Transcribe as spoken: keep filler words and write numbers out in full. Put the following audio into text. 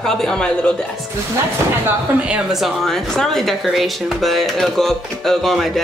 Probably on my little desk. This next thing I got from Amazon. It's not really decoration, but it'll go up, it'll go on my desk.